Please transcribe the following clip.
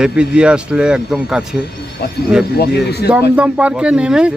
JP দিয়ে আসলে একদম কাছে, জেপি দিয়ে দমদম পার্কে নেমে।